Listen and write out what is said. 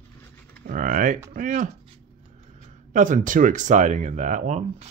All right, yeah. Nothing too exciting in that one.